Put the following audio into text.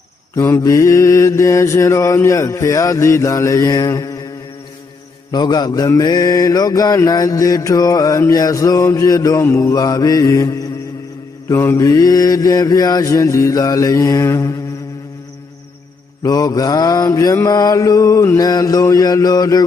တွံပိ သင်ရှင်တော်မြတ်ဘုရားသည်သာလျှင် လောကသမိန် လောက၌ သေထွတ်အမြတ်ဆုံးဖြစ်တော်မူပါပေ၏။ တွံပိ သင်ဘုရားရှင်သည်သာလျှင် လောကဗြဟ္မာလူနတ်သုံးရပ်လောတ